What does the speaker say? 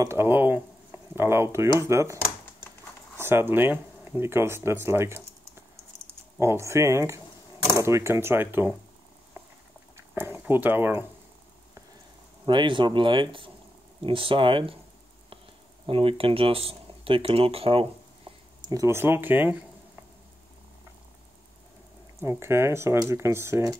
Not allowed to use that, sadly, because that's like old thing, but we can try to put our razor blade inside and we can just take a look how it was looking. Okay, so as you can see,